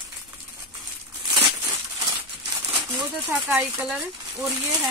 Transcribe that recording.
वो तो था काई कलर और ये है।